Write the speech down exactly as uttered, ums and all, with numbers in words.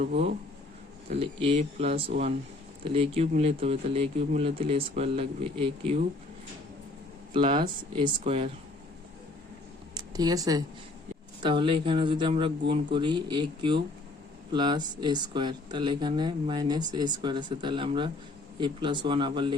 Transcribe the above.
করবো তাহলে এ plus one তাহলে এ কিউব মিলাতে হবে তাহলে এ কিউব মিলাতে হলে এ স্কোয়ার লাগবে a cube plus a square ঠিক আছে তাহলে এখানে যদি আমরা গুণ করি a cube plus a square তাহলে এখানে মাইনাস এ স্কোয়ার আছে তাহলে আমরা এ প্লাস ওয়ান আবার।